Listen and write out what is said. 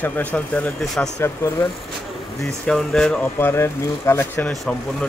Fashion চ্যানেলটি subscribe করবেন। ডিসকাউন্টের অফারের নিউ কালেকশনের সম্পূর্ণ।